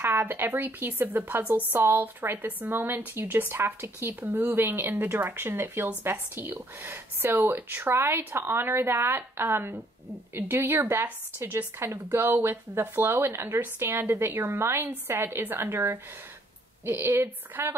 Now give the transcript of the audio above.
Have every piece of the puzzle solved right this moment. You just have to keep moving in the direction that feels best to you. So try to honor that. Do your best to just kind of go with the flow and understand that your mindset is under, it's kind of